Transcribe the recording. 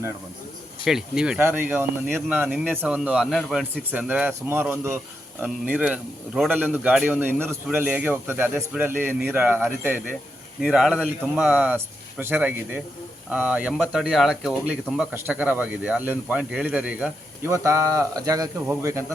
12.6. ಹೇಳಿ, ನೀವು ಹೇಳಿ. ಸರ್, ಈಗ ಒಂದು ನೀರನ್ನ ನಿನ್ನೆ ಸಹ ಒಂದು 12.6 ಅಂದರೆ ಸುಮಾರು ಒಂದು ನೀರು ರೋಡಲ್ಲಿ ಒಂದು ಗಾಡಿ ಒಂದು 200 ಸ್ಪೀಡಲ್ಲಿ ಹೇಗೆ ಹೋಗ್ತದೆ, ಅದೇ ಸ್ಪೀಡಲ್ಲಿ ನೀರು ಹರಿತಾ ಇದೆ. ನೀರು ಆಳದಲ್ಲಿ ತುಂಬ ಪ್ರೆಷರ್ ಆಗಿದೆ. 80 ಅಡಿ ಆಳಕ್ಕೆ ಹೋಗ್ಲಿಕ್ಕೆ ತುಂಬ ಕಷ್ಟಕರವಾಗಿದೆ. ಅಲ್ಲಿ ಒಂದು ಪಾಯಿಂಟ್ ಹೇಳಿದ್ದಾರೆ. ಈಗ ಇವತ್ತು ಆ ಜಾಗಕ್ಕೆ ಹೋಗಬೇಕಂತ.